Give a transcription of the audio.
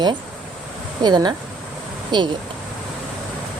ಇದನ್ನು ಹೀಗೆ.